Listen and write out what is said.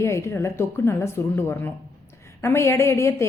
ஆகிட்டு நல்லா தொக்கு நல்லா சுருண்டு வரணும். நம்ம எடையடையே.